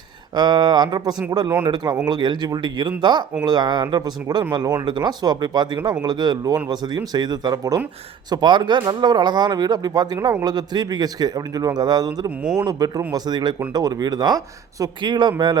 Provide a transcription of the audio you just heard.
100% கூட லோன் எடுக்கலாம். உங்களுக்கு எலிஜிபிலிட்டி இருந்தால் உங்களுக்கு 100% கூட நம்ம லோன் எடுக்கலாம். ஸோ அப்படி பார்த்தீங்கன்னா உங்களுக்கு லோன் வசதியும் செய்து தரப்படும். ஸோ பாருங்கள், நல்ல ஒரு அழகான வீடு. அப்படி பார்த்தீங்கன்னா உங்களுக்கு 3 BHK அப்படின்னு சொல்லுவாங்க. அதாவது வந்துட்டு 3 பெட்ரூம் வசதிகளை கொண்ட ஒரு வீடு தான். ஸோ கீழே மேலே.